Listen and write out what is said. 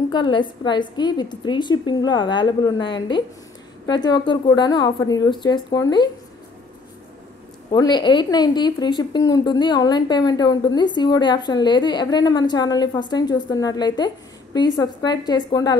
ఇంకా లెస్ ప్రైస్కి with free షిప్పింగ్లో అవైలబుల్ ఉన్నాయండి. ప్రతి ఒక్కరు కూడాను ఆఫర్ని యూస్ చేసుకోండి. Only 890 free shipping ఉంటుంది. ఆన్లైన్ పేమెంటే ఉంటుంది, సిఓడి ఆప్షన్ లేదు. ఎవరైనా మన ఛానల్ని ఫస్ట్ టైం చూస్తున్నట్లయితే ప్లీజ్ సబ్స్క్రైబ్ చేసుకోండి.